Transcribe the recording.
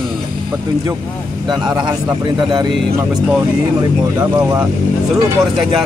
Petunjuk dan arahan serta perintah dari Mabes Polri melalui Polda bahwa seluruh Polres jajaran.